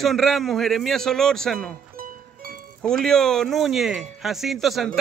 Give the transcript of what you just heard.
Son Ramos, Jeremías Solórzano, Julio Núñez, Jacinto Santana.